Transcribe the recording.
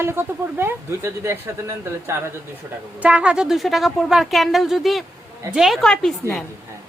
তাহলে কত পড়বে? দুইটা যদি একসাথে নেন তাহলে 4200 টাকা পড়বে। 4200 টাকা পড়বে। আর ক্যান্ডেল যদি যে কয় পিস নেন? হ্যাঁ।